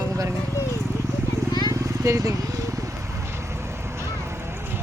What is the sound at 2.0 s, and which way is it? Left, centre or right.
Speech, right.